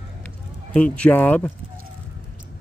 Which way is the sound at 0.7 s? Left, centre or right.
Centre.